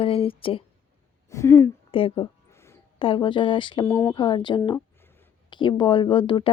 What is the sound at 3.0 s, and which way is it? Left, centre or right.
A woman's voice, centre.